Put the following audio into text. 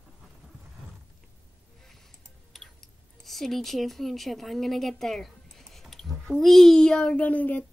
City Championship, I'm gonna get there. We are gonna get